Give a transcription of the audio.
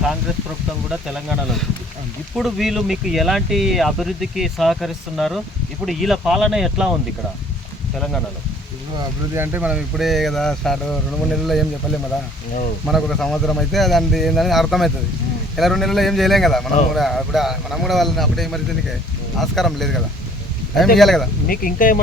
కాంగ్రెస్ ప్రభుత్వం కూడా తెలంగాణలో వచ్చింది. ఇప్పుడు వీళ్ళు మీకు ఎలాంటి అభివృద్ధికి సహకరిస్తున్నారు? ఇప్పుడు వీళ్ళ పాలన ఎట్లా ఉంది ఇక్కడ తెలంగాణలో? ఇప్పుడు అభివృద్ధి అంటే మనం ఇప్పుడే కదా స్టార్ట్, 2-3 నెలల్లో ఏం చెప్పలేము కదా. మనకు ఒక సంవత్సరం అయితే దాని ఏందని అర్థమవుతుంది. ఇలా 2 నెలల్లో ఏం చేయలేం కదా మనం కూడా. అప్పుడు మనం కూడా వాళ్ళని అప్పుడే విమర్శించడానికి ఆస్కారం లేదు కదా, టైం ఇవ్వాలి కదా. మీకు ఇంకా ఏమన్నా?